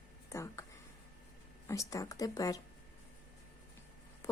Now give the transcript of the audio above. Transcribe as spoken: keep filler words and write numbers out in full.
Так, ось так. Тепер.